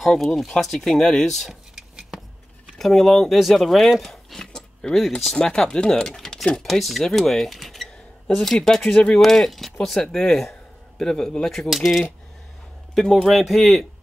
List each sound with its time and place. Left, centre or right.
0.2 s speech: centre
1.5 s a sound: centre
2.8 s speech: centre
8.5 s speech: centre
9.2 s speech: centre
11.7 s speech: centre
13.2 s speech: centre